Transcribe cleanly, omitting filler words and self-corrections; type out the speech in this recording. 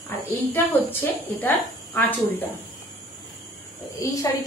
আর এইটা হচ্ছে এটার আঁচলটা। এই শাড়িটা।